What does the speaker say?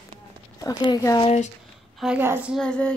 Okay guys, hi guys,